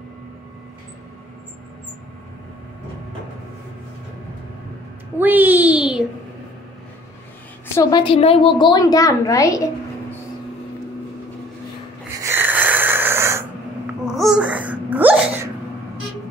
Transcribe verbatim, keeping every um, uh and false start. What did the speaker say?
Wee. So, but tonight we're going down, right?